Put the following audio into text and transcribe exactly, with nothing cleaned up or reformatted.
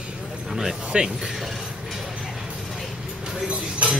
And I think...